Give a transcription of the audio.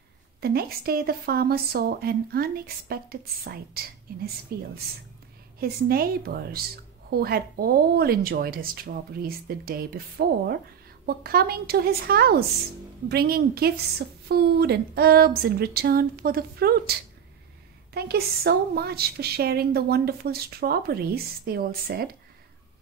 The next day, the farmer saw an unexpected sight in his fields. His neighbors, who had all enjoyed his strawberries the day before, were coming to his house, bringing gifts of food and herbs in return for the fruit. "Thank you so much for sharing the wonderful strawberries," they all said.